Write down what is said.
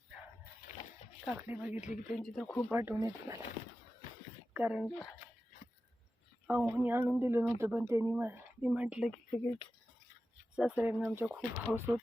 काकडी बघितली की त्यांची तर खूप आठवण येते मला, कारण अहोनी आणून दिलं नव्हतं, पण त्यांनी मी म्हटलं की लगेच सासऱ्यांना आमच्या खूप हौस होती.